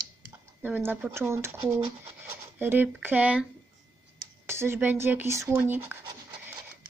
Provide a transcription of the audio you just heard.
Nawet na początku rybkę. Czy coś będzie, jakiś słonik?